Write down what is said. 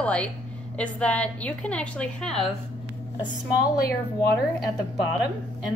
Perlite is that you can actually have a small layer of water at the bottom and